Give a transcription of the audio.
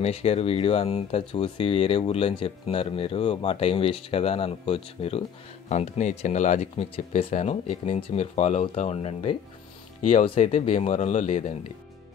రమేష్ గారు వీడియో అంతా చూసి వేరే ఊర్లో అని చెప్తున్నారు, మీరు మా టైం వేస్ట్ కదా అని అనుకోవచ్చు మీరు. అందుకని ఈ చిన్న లాజిక్ మీకు చెప్పేశాను. ఇక నుంచి మీరు ఫాలో అవుతూ ఉండండి. ఈ హౌస్ అయితే భీమవరంలో లేదండి.